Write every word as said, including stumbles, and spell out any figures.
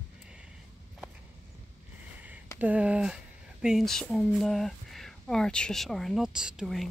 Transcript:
The beans on the arches are not doing.